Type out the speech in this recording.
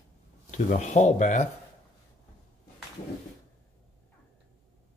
To the hall bath.